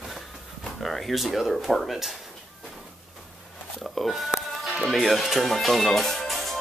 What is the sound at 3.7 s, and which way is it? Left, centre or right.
Speech, centre.